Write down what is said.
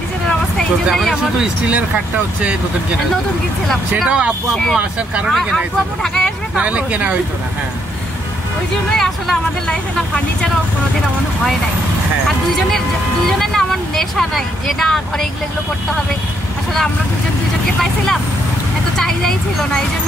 অবস্থা এই জন্যই শুধু স্টিলের খাটটা হচ্ছে নতুন কেনা, নতুন কিনছিলাম, সেটাও আব্বু আম্মু আসার কারণে কেনা হয়েছে, আব্বু আম্মু ঢাকায় আসবে নাহলে কেনা হইতো না। হ্যাঁ, ওই জন্যই আসলে আমাদের লাইফে না ফার্নিচারও কোনোদিন এমন হয় নাই। আর দুইজনের না আমার নেশা নাই যে না ঘরে এগুলো এগুলো করতে হবে। আসলে আমরা দুজন দুজনকে পাইছিলাম, এত চাহিদাই ছিল না, এই জন্য।